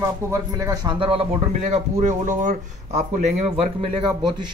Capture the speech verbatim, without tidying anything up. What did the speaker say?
आपको वर्क मिलेगा, शानदार वाला बॉर्डर मिलेगा, पूरे ऑल ओवर आपको लहंगे में वर्क मिलेगा, बहुत ही।